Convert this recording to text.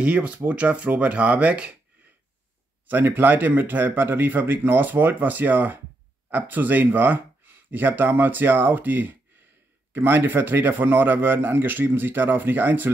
Hiobsbotschaft Robert Habeck, seine Pleite mit der Batteriefabrik Northvolt, was ja abzusehen war. Ich habe damals ja auch die Gemeindevertreter von Norderwöhrden angeschrieben, sich darauf nicht einzulassen.